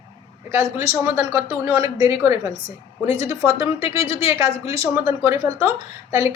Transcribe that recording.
এই কাজগুলি সমাধান করতে উনি অনেক দেরি করে ফেলছে। উনি যদি প্রথম থেকেই যদি এই কাজগুলি সমাধান করে ফেলতো তাহলে।